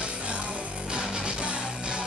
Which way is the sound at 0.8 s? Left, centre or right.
Right.